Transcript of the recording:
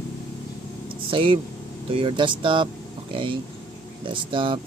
Save to your desktop. Okay, desktop.